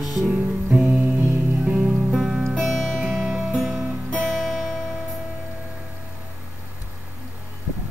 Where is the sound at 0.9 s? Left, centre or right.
Right.